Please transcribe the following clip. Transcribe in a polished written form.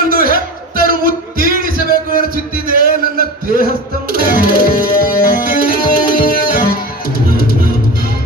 ಒಂದು ಹೆತ್ತರು ಮುತ್ತೀಡಿಸಬೇಕು ಎನಿಸುತ್ತಿದೆ ನನ್ನ ದೇಹಸ್ತಂಭ.